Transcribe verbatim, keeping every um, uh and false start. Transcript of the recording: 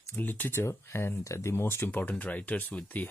Literature and the most important writers with the